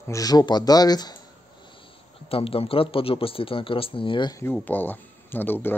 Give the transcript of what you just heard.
Жопа давит. Там домкрат под жопой стоит, она как раз на нее и упала. Надо убирать.